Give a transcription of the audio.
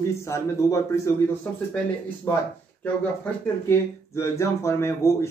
साल में 2 बार परीक्षा होगी। तो सबसे पहले इस बार क्या होगा, फर्स्ट ईयर के जो एग्जाम फॉर्म है वो।